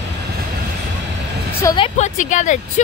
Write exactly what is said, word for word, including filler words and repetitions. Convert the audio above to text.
So they put together two.